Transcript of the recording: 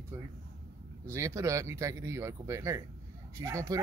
Poop. Zip it up and you take it to your local veterinarian. She's gonna put